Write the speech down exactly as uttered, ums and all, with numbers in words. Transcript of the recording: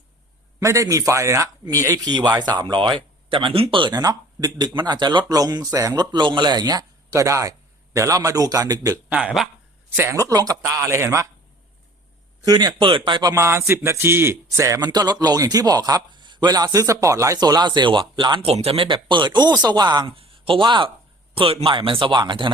ไม่ได้มีไฟเลยนะ มีไอ พี วาย สามร้อย แต่มันเพิ่งเปิดนะเนาะ ดึกๆ มันอาจจะลดลงแสงลดลงอะไรอย่างเงี้ย ก็ได้ เดี๋ยวเรามาดูกันดึกๆ อ่าเห็นปะแสงลดลงกับตาเลยเห็นปะ คือเนี่ยเปิดไปประมาณ สิบ นาที แสงมันก็ลดลงอย่างที่บอกครับ เวลาซื้อสปอตไลท์โซลาร์เซลล์อะร้านผมจะไม่แบบเปิดอู้สว่าง เพราะว่าเปิดใหม่มันสว่างกันทั้งนั้น